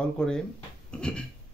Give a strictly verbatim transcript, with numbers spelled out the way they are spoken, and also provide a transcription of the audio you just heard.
কৰিম।